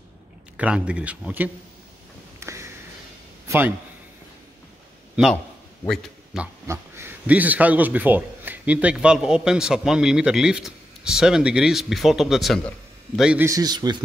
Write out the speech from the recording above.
Crank degrees, okay? Fine. Now, wait, now. This is how it was before. Intake valve opens at 1 mm lift, 7 degrees before top dead center. This is with